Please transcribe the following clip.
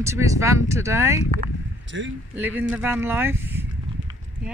To his van today. Two. Living the van life.